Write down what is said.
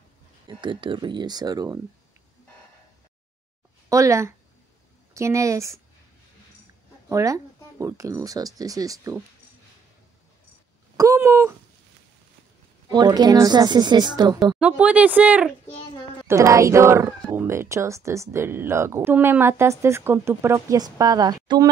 ¿De qué te ríes, Aarón? Hola. ¿Quién eres? ¿Hola? ¿Por qué nos haces esto? ¿Cómo? ¿Por qué nos haces esto? ¡No puede ser! ¡Traidor! Tú me echaste del lago. Tú me mataste con tu propia espada. Tú me